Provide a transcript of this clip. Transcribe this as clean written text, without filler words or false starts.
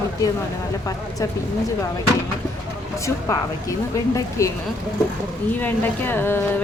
കിട്ടിയെന്ന് പറഞ്ഞാൽ നല്ല പച്ച പിഞ്ച് പാവയ്ക്കാണ്, പാവയ്ക്കാണ്, വെണ്ടയ്ക്കയാണ്. ഈ വെണ്ടയ്ക്ക.